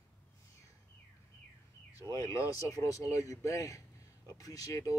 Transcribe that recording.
So hey, love yourself for those gonna love you back. Appreciate those.